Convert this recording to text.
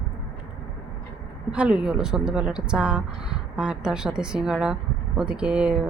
ভালোই হলো সন্ধ্যেবেলাটা, চা আর তার সাথে সিঙ্গারা। ওদিকে।